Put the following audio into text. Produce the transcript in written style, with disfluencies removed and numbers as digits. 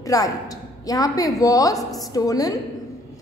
Right. यहाँ पे was stolen.